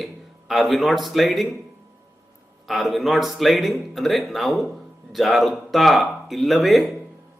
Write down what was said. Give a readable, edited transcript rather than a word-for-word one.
Are we not sliding? Are we not sliding ಅಂದ್ರೆ ನಾವು ಜಾರುತ್ತಾ ಇಲ್ಲವೇ?